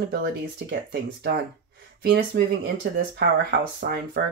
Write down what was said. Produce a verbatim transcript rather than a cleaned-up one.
Abilities to get things done. Venus moving into this powerhouse sign, Virgo.